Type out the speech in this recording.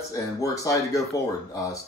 And we're excited to go forward.